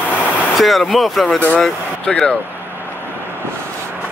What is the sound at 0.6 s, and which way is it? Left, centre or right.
Speech, centre.